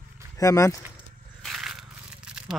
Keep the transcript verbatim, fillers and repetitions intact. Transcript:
Hemen.